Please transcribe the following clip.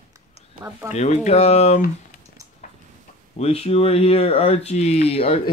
Here we come. Wish you were here, Archie.